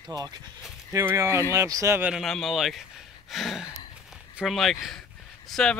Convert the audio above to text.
Talk. Here we are on lap 7, and I'm like, from like 7.